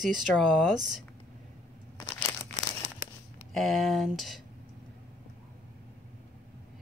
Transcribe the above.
Straws. And